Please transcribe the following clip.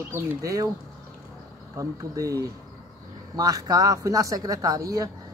Doutor me deu para me poder marcar. Fui na secretaria.